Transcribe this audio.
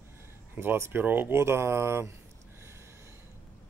21 года.